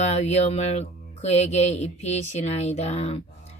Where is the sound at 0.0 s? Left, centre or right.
Left.